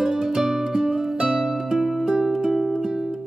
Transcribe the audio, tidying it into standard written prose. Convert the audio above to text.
(no speech)